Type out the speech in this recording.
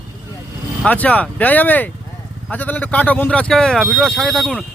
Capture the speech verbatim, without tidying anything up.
আচ্ছা, দেওয়া যাবে। আচ্ছা, তাহলে একটু কাটো। বন্ধুরা, আজকে ভিডিওর সাথে থাকুন।